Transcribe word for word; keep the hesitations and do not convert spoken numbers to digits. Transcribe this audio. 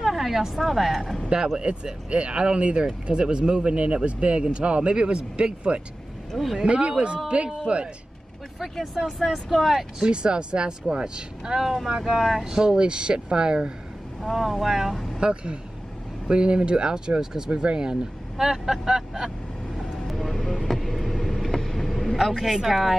I don't know how y'all saw that. That was, it's, it, I don't either, because it was moving and it was big and tall. Maybe it was Bigfoot. Ooh, maybe, maybe it was Bigfoot. We freaking saw Sasquatch. We saw Sasquatch. Oh my gosh. Holy shit fire. Oh wow. Okay. We didn't even do outros because we ran. Okay, guys.